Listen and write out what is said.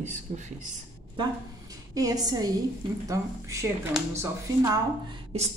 Isso que eu fiz, tá? Esse aí, então, chegamos ao final.